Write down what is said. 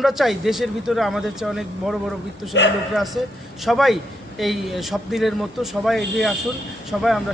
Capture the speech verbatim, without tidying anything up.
আমরা চাই দেশের ভিতরে আমাদের চেয়ে অনেক বড় বড় বিত্তশালী লোকরা আছে, সবাই এই স্বপ্নীলের মতো সবাই এগিয়ে আসুন, সবাই আমরা।